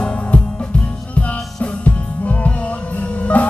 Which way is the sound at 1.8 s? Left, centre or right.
Left.